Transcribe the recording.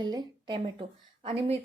Tomato आणि मी.